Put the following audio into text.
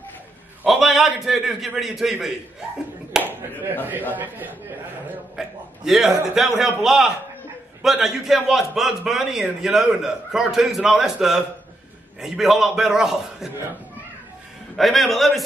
Only thing I can tell you to do is get rid of your TV. Yeah, that would help a lot. But now you can watch Bugs Bunny and the cartoons and all that stuff, and you'd be a whole lot better off. Yeah. Amen. But let me